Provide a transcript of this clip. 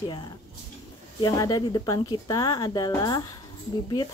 Yang ada di depan kita adalah bibit